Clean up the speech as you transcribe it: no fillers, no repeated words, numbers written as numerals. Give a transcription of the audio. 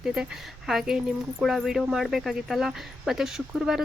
ಹಾಗೆ ನಿಮಗೂ ಕೂಡ ವಿಡಿಯೋ ಮಾಡಬೇಕಾಗಿತ್ತಲ್ಲ. ಮತ್ತು ಶುಕ್ರವಾರ.